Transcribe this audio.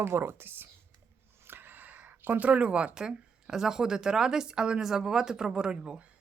Боротись. Контролювати, заходити радість, але не забувати про боротьбу.